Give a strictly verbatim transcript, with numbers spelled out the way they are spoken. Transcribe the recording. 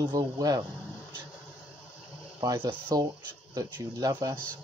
Overwhelmed by the thought that you love us.